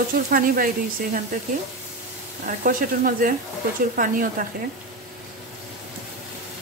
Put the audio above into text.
প্রচুর পানি বাইর অইছে এখান থাকি। আর কষেটর মাঝে প্রচুর পানিও থাকে।